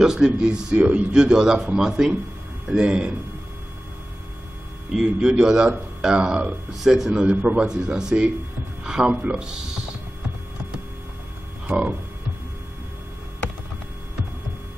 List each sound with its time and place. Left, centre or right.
0.0 s speech: centre
4.9 s speech: centre
6.7 s speech: centre
11.6 s a sound: centre